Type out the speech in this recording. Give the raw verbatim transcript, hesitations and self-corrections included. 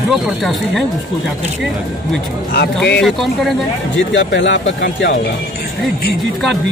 जो प्रत्याशी हैं उसको जाकर के वे आपके काम करेंगे। जीत का पहला आपका काम क्या होगा? अरे जीत जीत का।